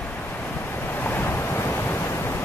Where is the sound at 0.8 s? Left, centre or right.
Left.